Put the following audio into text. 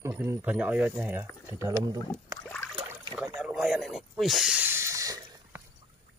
Mungkin banyak oyotnya ya di dalam tuh. Makanya lumayan ini. Wih.